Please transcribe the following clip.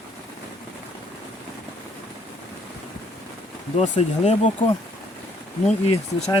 Досить глибоко. Ну і, звичайно,